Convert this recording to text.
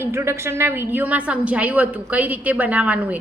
ઇન્ટ્રોડક્શનના વિડીયોમાં સમજાયું હતું કઈ રીતે બનાવવાનું એ.